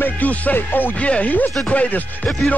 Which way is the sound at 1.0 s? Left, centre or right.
Left.